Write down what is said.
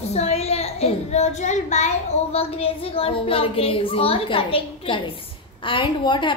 Soil erosion by overgrazing or ploughing or cutting trees. Correct. And what